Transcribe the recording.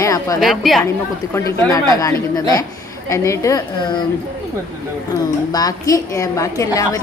അപ്പോൾ അതാ കുട്ടാണിയമ്മ കുത്തിക്കൊണ്ടിരിക്കുന്നതായിട്ടാണ് കാണിക്കുന്നത്. എന്നിട്ട് ബാക്കി എല്ലാവരും.